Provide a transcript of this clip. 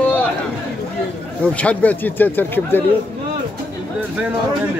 وبشحال بعتي انت الكبده اليوم؟ 2400.